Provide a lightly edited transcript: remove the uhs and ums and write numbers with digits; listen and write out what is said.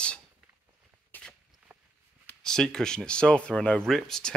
Seat cushion itself, there are no rips,